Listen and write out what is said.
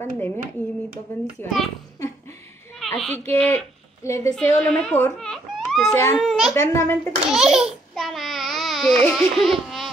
Pandemia y mis dos bendiciones. Así que les deseo lo mejor, que sean eternamente felices. Que